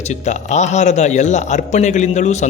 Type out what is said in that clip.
ಚಿತ್ತ, ಆಹಾರದ ಎಲ್ಲ ಅರ್ಪಣೆಗಳಿಂದಲೂ.